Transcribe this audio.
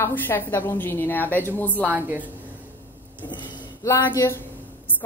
Carro-chefe da Blondine, né? A Bad Moose Lager. Lager.